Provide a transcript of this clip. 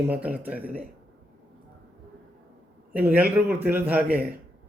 ಮಾತಾಡ್ತಾ ಇದ್ದೀನಿ. ನಿಮಗೆಲ್ರಿಗೂ ತಿಳಿದ ಹಾಗೆ.